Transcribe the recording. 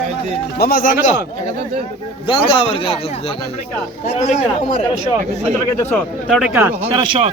মামা জানগা জানগা আবার। 1300, 13 টাকা, 1300।